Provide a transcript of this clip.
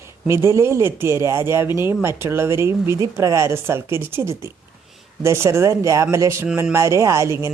മിഥിലയിലെത്തിയ രാജാവിനെയും മറ്റുള്ളവരെയും വിധിപ്രകാരം സൽക്കരിച്ചിരുത്തി. ദശരഥൻ രാമലക്ഷ്മണന്മാരെ ആലിംഗനം